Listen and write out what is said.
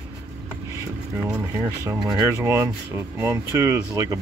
Should go in here somewhere. Here's one. So 1, 2 is like a